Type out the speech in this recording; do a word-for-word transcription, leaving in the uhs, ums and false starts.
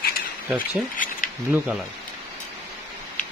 এটা হচ্ছে blue colour.